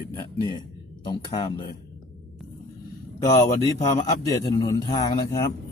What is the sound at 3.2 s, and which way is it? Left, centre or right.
Speech, centre.